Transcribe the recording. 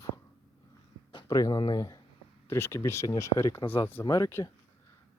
Пригнаний трішки більше, ніж рік назад з Америки.